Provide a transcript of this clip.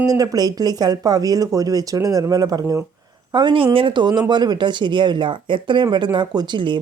പ്ലേറ്റിലേക്ക് അല്പം അവിയൽ കോരി വെച്ചുകൊണ്ട് നിർമ്മല പറഞ്ഞു. അവന് ഇങ്ങനെ തോന്നും പോലെ വിട്ടാൽ ശരിയാവില്ല. എത്രയും പെട്ടെന്ന് ആ കൊച്ചില്ലേ.